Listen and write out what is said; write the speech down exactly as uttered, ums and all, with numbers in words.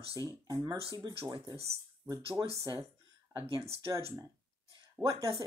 Mercy, and mercy rejoiceth, rejoiceth against judgment. What doth it